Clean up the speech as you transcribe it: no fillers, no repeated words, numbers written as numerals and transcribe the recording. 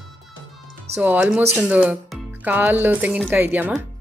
So almost ಒಂದು ಕಾಲು ತೆಂಗಿನಕಾಯಿ ಇದೆಯಮ್ಮ?